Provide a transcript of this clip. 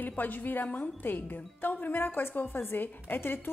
Ele pode virar manteiga. Então a primeira coisa que eu vou fazer é triturar.